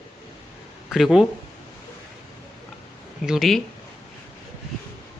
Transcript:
그리고 유리.